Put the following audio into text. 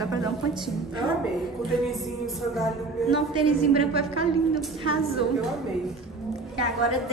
Dá pra dar um pontinho. Eu amei. Com tênisinho, sandalinha. Não, o tênisinho branco vai ficar lindo. Arrasou. Eu amei. E agora.